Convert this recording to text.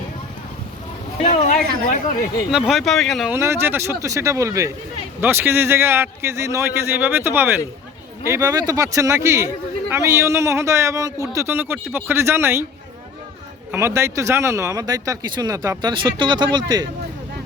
না, ভয় পাবে কেন? ওনারা যেটা সত্য সেটা বলবে। 10 কেজির জায়গায় 8 কেজি, 9 কেজি এইভাবে তো পাবেন, এইভাবে তো পাচ্ছেন নাকি? আমি ইউনো মহোদয় এবং ঊর্ধ্বতন কর্তৃপক্ষকে জানাই, আমার দায়িত্ব জানানো, আমার দায়িত্ব আর কিছু না। তো আপনারা সত্য কথা বলতে।